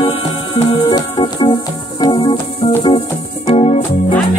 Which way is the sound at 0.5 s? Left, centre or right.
Centre.